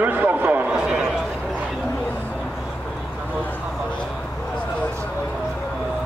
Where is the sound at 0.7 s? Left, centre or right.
Centre.